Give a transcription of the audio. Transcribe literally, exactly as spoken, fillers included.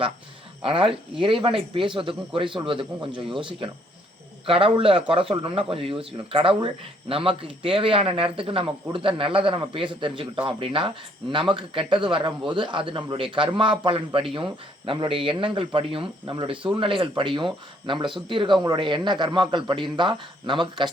ஆனால் இறைவனை பேசுவதற்கும் குறை சொல்வதற்கும் கொஞ்சம் யோசிக்கணும். கடவுளை குறை சொல்லணும்னா கொஞ்சம் யோசிக்கணும். கடவுள் நமக்கு தேவையான நேரத்துக்கு நமக்கு கொடுத்த நல்லதை நம்ம பேச தெரிஞ்சுக்கிட்டோம் அப்படின்னா, நமக்கு கெட்டது வரும்போது அது நம்மளுடைய கர்மா பலன் படியும், நம்மளுடைய எண்ணங்கள் படியும், நம்மளுடைய சூழ்நிலைகள் படியும், நம்மளை சுற்றி இருக்கவங்களுடைய எண்ண கர்மாக்கள் படியும் தான் நமக்கு கஷ்டம்.